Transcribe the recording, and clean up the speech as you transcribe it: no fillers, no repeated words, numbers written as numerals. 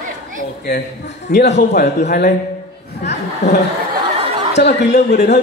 Ok. Nghĩa là không phải là từ Highland. Chắc là Quỳnh Lương vừa đến hơi.